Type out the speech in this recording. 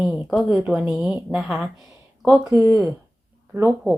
ก็คือตัวนี้นะคะ ก็คือลบ